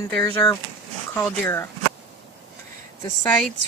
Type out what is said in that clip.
There's our caldera. The sides